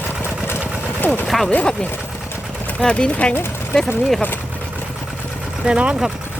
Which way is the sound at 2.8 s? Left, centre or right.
Left.